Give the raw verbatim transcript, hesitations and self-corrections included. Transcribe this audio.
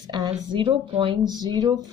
As zero point zero.